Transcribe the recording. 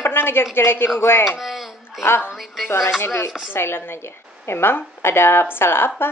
Pernah ngejelek-jelekin gue. Ah, suaranya di silent aja. Emang ada salah apa?